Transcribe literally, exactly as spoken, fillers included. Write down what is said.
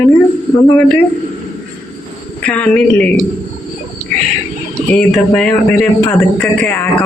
ഒന്നോട്ട് കാണില്ലേ? ഈത്തപ്പഴം ഒരു പതുക്കൊക്കെ ആക്കം.